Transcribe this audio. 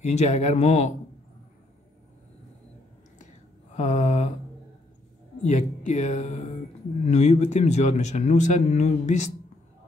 اینجا اگر ما یک نوعی بتیم زیاد می‌شه 920.